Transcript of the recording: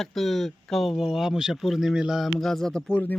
लागतं का बाबा आमुषा पौर्णिमेला. मग आज आता पौर्णिमा.